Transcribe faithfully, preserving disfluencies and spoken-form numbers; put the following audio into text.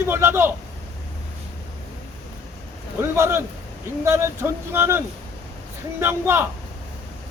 몰라도 올바른 인간을 존중하는 생명과.